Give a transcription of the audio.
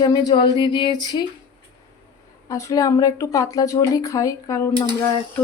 আমি জল দিয়ে দিয়েছি। আসলে আমরা একটু পাতলা ঝোলই খাই, কারণ আমরা এত